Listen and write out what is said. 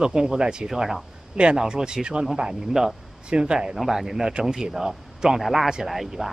的功夫在骑车上，练到说骑车能把您的心肺，能把您的整体的状态拉起来以外。